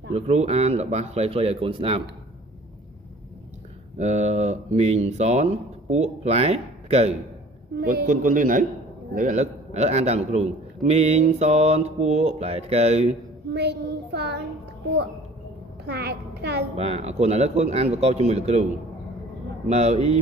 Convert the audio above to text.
លោកគ្រូអានល្បះខ្លីៗឲ្យកូនស្ដាប់។ អឺមីងសនពួកផ្លែថ្កូវ គុណលឺនៅឥឡូវអានតាមលោកគ្រូ មីងសនពួកផ្លែថ្កូវ មីងសនពួកផ្លែថ្កូវ។ បាទ អរគុណ។ ឥឡូវកូនអានប្រកបជាមួយលោកគ្រូ មកអ៊ី។